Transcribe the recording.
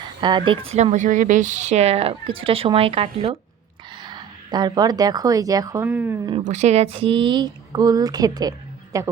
দেখছিলাম বসে বসে, বেশ কিছুটা সময় কাটলো। তারপর দেখো এই যে এখন বসে গেছি কুল খেতে। দেখো।